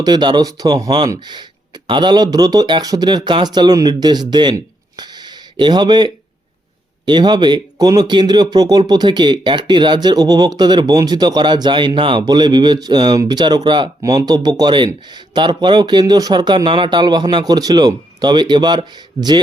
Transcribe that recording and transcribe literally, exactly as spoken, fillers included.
দ্বারস্থ হন। আদালত দ্রুত একশো দিনের কাজ চালুর নির্দেশ দেন। এভাবে এভাবে কোনো কেন্দ্রীয় প্রকল্প থেকে একটি রাজ্যের উপভোক্তাদের বঞ্চিত করা যায় না বলে বিবেচ বিচারকরা মন্তব্য করেন। তারপরেও কেন্দ্রীয় সরকার নানা টালবাহানা করছিল। তবে এবার যে।